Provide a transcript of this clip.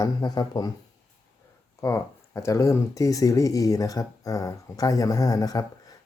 นะครับผม ก็อาจจะเริ่มที่ซีรีส์ E นะครับของค่าย Yamaha นะครับ